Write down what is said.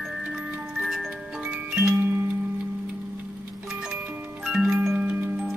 (no speech)